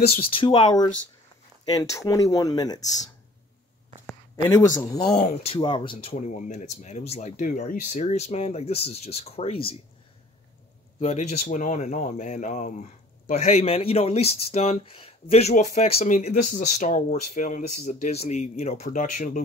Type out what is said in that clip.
This was 2 hours and 21 minutes. And it was a long 2 hours and 21 minutes, man. It was like, dude, are you serious, man? Like, this is just crazy. But it just went on and on, man. But hey, man, you know, at least it's done. Visual effects, I mean, this is a Star Wars film. This is a Disney, you know, production.